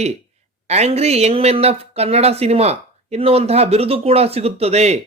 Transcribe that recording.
Angry young men of Kannada cinema ಎನ್ನುವಂತಹ ಬಿರುದು ಕೂಡ ಸಿಗುತ್ತದೆ.